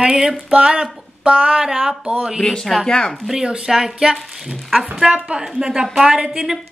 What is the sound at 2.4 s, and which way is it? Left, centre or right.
Speech, centre.